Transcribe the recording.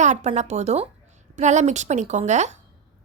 Add பண்ணால் போதும். இப்போ நல்லா மிக்ஸ் பண்ணிக்கோங்க.